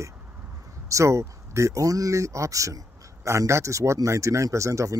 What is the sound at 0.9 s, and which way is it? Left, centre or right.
Speech, right.